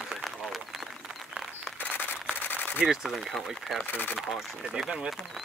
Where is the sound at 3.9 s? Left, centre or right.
Left.